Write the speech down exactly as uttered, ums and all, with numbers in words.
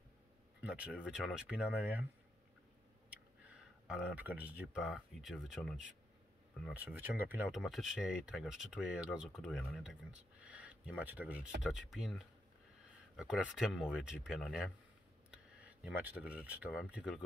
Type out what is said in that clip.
Znaczy wyciągnąć pina, no nie? Ale na przykład z Jeepa idzie wyciągnąć, znaczy wyciąga pina automatycznie i tego, szczytuje i od razu koduje, no nie? Tak więc nie macie tego, że czytacie pin. Akurat w tym mówię Jeepie, no nie? Nie macie tego, że czyta wam, tylko.